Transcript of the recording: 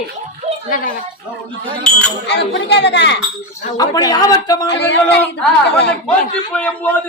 அப்படி யாவற்ற மாணவர்களும் உன்னை போற்றி போயும் போது.